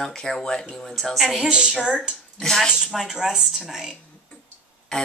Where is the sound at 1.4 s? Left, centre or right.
Right.